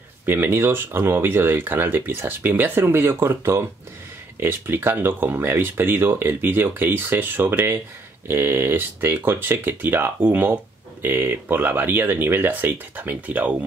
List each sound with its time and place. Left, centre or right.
0.2 s speech: right